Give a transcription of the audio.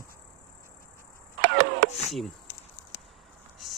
7.